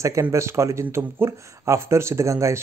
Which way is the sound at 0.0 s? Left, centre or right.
Right.